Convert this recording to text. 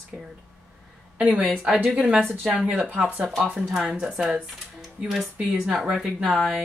Scared. Anyways, I do get a message down here that pops up oftentimes that says USB is not recognized.